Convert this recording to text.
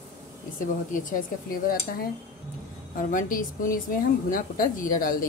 इससे बहुत ही अच्छा इसका फ्लेवर आता है। और 1 टीस्पून इसमें हम भुना कुटा जीरा डाल देंगे।